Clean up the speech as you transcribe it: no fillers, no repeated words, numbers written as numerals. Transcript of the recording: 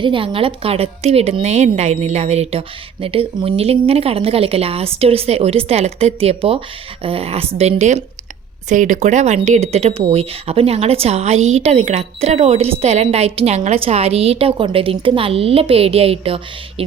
ഞങ്ങളെ കടത്തി വിടുന്നേ ഉണ്ടായിരുന്നില്ല അവർ കേട്ടോ. എന്നിട്ട് മുന്നിലിങ്ങനെ കടന്ന് കളിക്കുക. ലാസ്റ്റ് ഒരു സ്ഥലത്തെത്തിയപ്പോൾ ഹസ്ബൻഡ് സൈഡിൽ കൂടെ വണ്ടി എടുത്തിട്ട് പോയി. അപ്പം ഞങ്ങളെ ചാരിയിട്ടാണ് നിൽക്കണം. അത്ര റോഡിൽ സ്ഥലം ഉണ്ടായിട്ട് ഞങ്ങളെ ചാരിയിട്ടാണ് കൊണ്ടുപോയത്. എനിക്ക് നല്ല പേടിയായിട്ടോ.